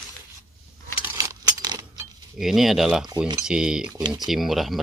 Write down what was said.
Ini adalah kunci murah.